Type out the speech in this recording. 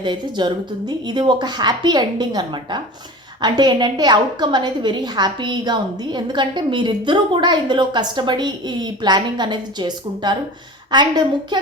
అయితే జరుగుతుంది. ఇది ఒక హ్యాపీ ఎండింగ్ అనమాట. అంటే ఏంటంటే అవుట్కమ్ అనేది వెరీ హ్యాపీగా ఉంది. ఎందుకంటే మీరిద్దరూ కూడా ఇందులో కష్టపడి ఈ ప్లానింగ్ అనేది చేసుకుంటారు. అండ్ ముఖ్యంగా.